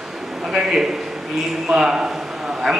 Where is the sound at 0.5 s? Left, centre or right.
Centre.